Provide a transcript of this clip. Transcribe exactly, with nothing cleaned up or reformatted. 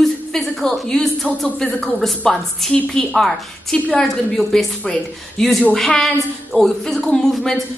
Use physical, use total physical response, T P R. T P R is gonna be your best friend. Use your hands or your physical movement.